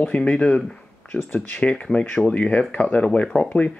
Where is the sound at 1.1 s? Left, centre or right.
Left.